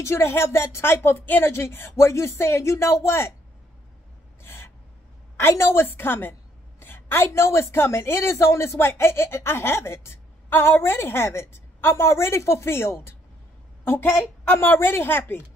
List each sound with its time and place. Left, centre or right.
0.0 s a woman's voice: left
4.4 s gasp: left
5.4 s a woman's voice: left